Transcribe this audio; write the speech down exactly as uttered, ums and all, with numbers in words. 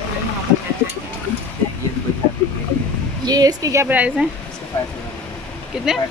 ये इसके क्या प्राइस है? कितने?